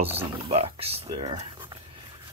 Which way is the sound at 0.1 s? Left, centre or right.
Centre.